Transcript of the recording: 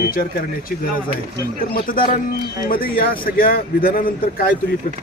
विचार करण्याची गरज आहे. तर मतदारांमध्ये या सगळ्या विधानानंतर काय तुम्ही प्रतिक्रिया?